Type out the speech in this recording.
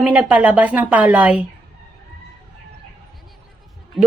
Kami nagpalabas ng palay.